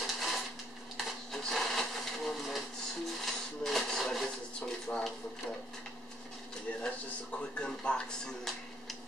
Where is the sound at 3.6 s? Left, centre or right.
Centre.